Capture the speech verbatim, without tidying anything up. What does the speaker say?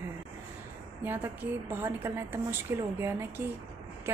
है। यहाँ तक कि बाहर निकलना इतना मुश्किल हो गया है ना कि।